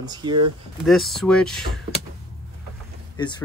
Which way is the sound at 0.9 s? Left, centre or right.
Centre.